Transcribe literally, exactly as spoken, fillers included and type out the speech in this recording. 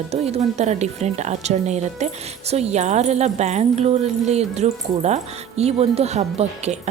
ಇದು ಒಂಥರ ಡಿಫ್ರೆಂಟ್ ಆಚರಣೆ ಇರುತ್ತೆ. ಸೊ ಯಾರೆಲ್ಲ ಬ್ಯಾಂಗ್ಳೂರಲ್ಲಿ ಇದ್ದರೂ ಕೂಡ ಈ ಒಂದು ಹಬ್ಬಕ್ಕೆ.